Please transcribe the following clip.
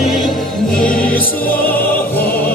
Ні слава.